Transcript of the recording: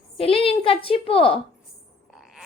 ಎಲ್ಲಿ ನಿನ್ನ ಕರ್ಚಿಪ್ಪು?